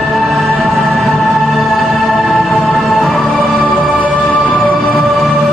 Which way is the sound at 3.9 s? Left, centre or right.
Left.